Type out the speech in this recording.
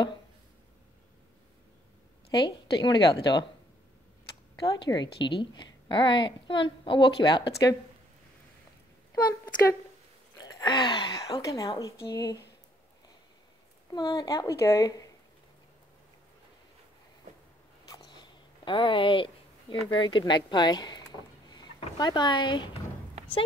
Hey, don't you want to go out the door? God, you're a cutie. All right, come on, I'll walk you out. Let's go. Come on, let's go. I'll come out with you. Come on, out we go. All right, you're a very good magpie. Bye-bye. Say